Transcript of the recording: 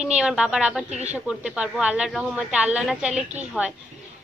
নিয়ে আমার বাবার আবার চিকিৎসা করতে পারবো আল্লাহর রহমতে। আল্লাহ না চাইলে কি হয়।